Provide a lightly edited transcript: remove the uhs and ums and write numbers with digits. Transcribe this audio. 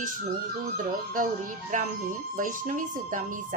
विष्णू, रुद्र, गौरी, ब्राह्मी, वैष्णवी सुद्धा मीच.